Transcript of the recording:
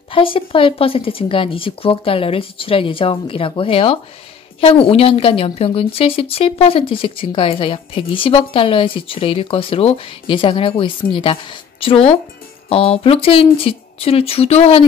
88% 증가한 29억 달러를 지출할 예정이라고 해요. 향후 5년간 연평균 77%씩 증가해서 약 120억 달러의 지출에 이를 것으로 예상을 하고 있습니다. 주로 블록체인 지출을 주도하는